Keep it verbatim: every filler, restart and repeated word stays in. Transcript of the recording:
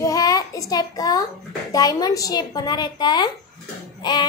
जो है इस टाइप का डायमंड शेप बना रहता है। एंड।